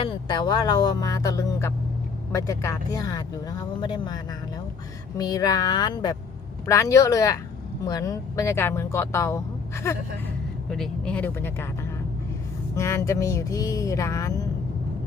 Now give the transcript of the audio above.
แต่ว่าเรามาตะลึงกับบรรยากาศที่หาดอยู่นะคะเพราะไม่ได้มานานแล้ว มีร้านแบบร้านเยอะเลยอะเหมือนบรรยากาศเหมือนเกาะเตา ดูดิ นี่ให้ดูบรรยากาศนะคะ งานจะมีอยู่ที่ร้าน